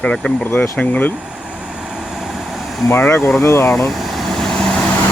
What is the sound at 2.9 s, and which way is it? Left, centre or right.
Speech, left.